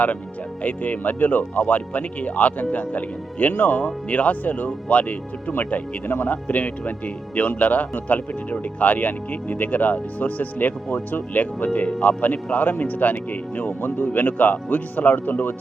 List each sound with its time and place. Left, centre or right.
0.6 s speech: left
11.9 s speech: left
12.2 s speech: left